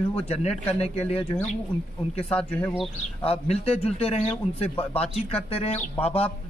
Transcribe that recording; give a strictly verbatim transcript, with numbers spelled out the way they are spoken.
वो जनरेट करने के लिए जो है वो उन, उनके साथ जो है वो आ, मिलते जुलते रहे, उनसे बातचीत करते रहे। माँ बाप।